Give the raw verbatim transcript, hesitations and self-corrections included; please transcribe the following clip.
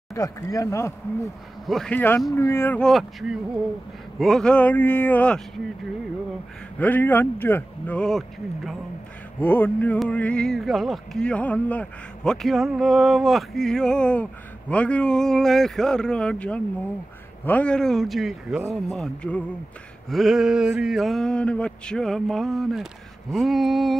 Kianamu, Wakianu Wachiwo, Wakari Asidio, Eriande no Chindam, Onuri Galakianla, Wakianla Wakio, Wagule Karajamo, Wagaruji Kamando, Eriane Vachamane.